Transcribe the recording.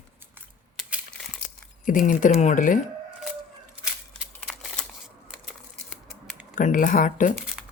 ഇതിങ്ങനത്തെ ഒരു മോഡല് കണ്ടല്ലോ, ഹാർട്ട്.